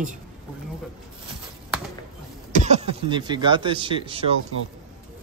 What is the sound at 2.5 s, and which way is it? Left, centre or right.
A man's voice, centre.